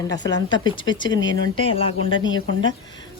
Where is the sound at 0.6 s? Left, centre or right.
Centre.